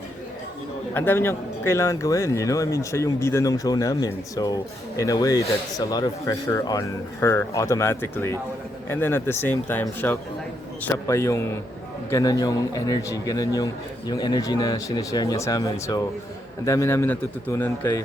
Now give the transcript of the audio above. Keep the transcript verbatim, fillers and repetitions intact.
Ang dami niyang kailangan gawin, you know? I mean, siya yung bida ng show namin. So, in a way, that's a lot of pressure on her automatically. And then at the same time, siya, siya pa yung ganon yung energy, ganon yung, yung energy na sinishare niya sa amin. So, ang dami namin natututunan kay.